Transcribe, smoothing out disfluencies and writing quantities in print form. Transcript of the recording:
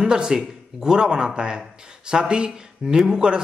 अंदर से गोरा बनाता है। साथ ही नींबू का रस।